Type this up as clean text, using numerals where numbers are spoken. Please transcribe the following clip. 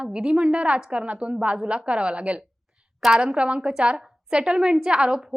विधिमंडळ राजकारणातून बाजूला करावं लागेल. कारण क्रमांक 4, सेटलमेंटचे आरोप.